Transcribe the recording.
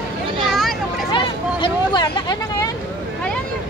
Yun nga, yung Christmas bonus. Ano wala? Ano nga yan? Ayan.